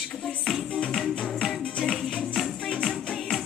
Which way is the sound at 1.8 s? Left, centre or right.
Centre.